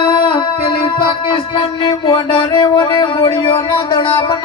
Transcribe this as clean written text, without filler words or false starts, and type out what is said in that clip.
પેલી પાકિસ્તાનની બોર્ડરે ઓને ગોળીઓના દડા.